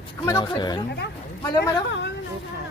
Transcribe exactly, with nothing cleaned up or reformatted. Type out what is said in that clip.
ไม่ต้องขึ้น มาเร็วมาเร็ว.